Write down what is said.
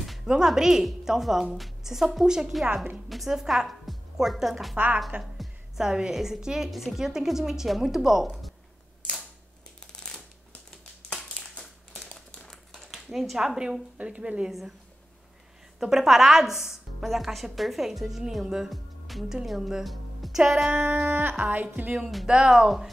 Vamos abrir? Então vamos. Você só puxa aqui e abre. Não precisa ficar cortando com a faca, sabe? Esse aqui eu tenho que admitir, é muito bom. Gente, já abriu. Olha que beleza. Estão preparados? Mas a caixa é perfeita, de linda. Muito linda. Tcharam! Ai, que lindão!